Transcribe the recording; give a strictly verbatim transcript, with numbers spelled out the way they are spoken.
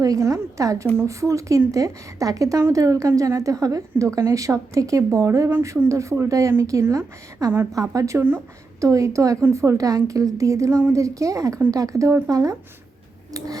হয়ে গেলাম তার জন্য ফুল কিনতে। তাকে তো আমাদের welcome জানাতে হবে। দোকানের সব থেকে বড় এবং সুন্দর ফুলটাই আমি কিনলাম আমার পাপার জন্য। তো এই তো এখন ফুলটা আঙ্কেল দিয়ে দিল আমাদেরকে, এখন টাকা দেওয়ার পালা।